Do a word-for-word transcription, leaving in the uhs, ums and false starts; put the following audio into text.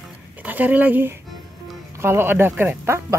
Kita cari lagi. Kalau ada kereta,